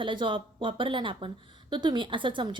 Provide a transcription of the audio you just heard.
जो वापरला ना आपण, तो तुम्ही असा चमचा.